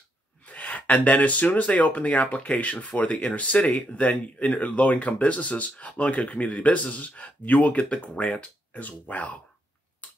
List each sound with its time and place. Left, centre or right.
0.5 s speech: left